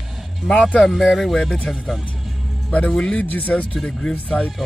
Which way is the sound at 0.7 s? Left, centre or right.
Centre.